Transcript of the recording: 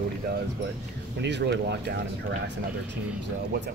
What he does, but when he's really locked down and harassing other teams, what's that